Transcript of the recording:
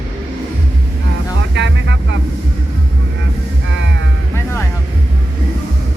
พอใจไหมครับกับ ไม่เท่าไหร่ครับ